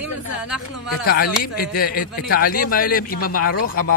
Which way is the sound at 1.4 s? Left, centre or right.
Left.